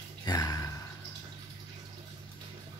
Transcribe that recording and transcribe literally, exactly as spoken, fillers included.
야.